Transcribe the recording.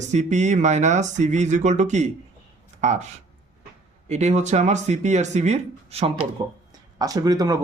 CP minus CV is equal to কি? আর। এটাই হচ্ছে আমার সিপি আর সিভির সম্পর্ক। আশা করি তোমরা।